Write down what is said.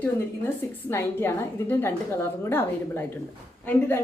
വന്നിരിക്കുന്നത് 690 ആണ്. ഇതിന്റെ രണ്ട് കളറും കൂടെ അവൈലബിൾ ആയിട്ടുണ്ട്. അതിന്റെ.